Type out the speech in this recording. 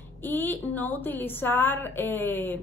Y no utilizar